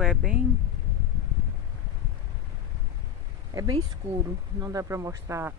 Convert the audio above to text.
É bem escuro, não dá pra mostrar.